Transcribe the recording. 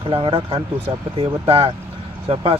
Rakkhantu sabbadevatā, sabba